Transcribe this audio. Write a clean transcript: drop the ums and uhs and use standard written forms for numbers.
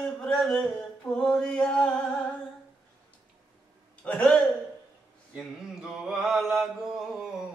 প্রেমে পড়িয়া। ইন্দুবালা গো।